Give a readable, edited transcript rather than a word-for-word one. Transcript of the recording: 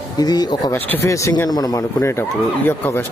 ఇది ఒక west facing అని మనం అనుకునేటప్పుడు ఈ యొక్క వెస్ట్